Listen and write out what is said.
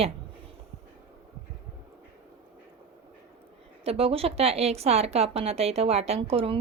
तर बघू शकता एकसारखं आपण आता इथं वाटण करून.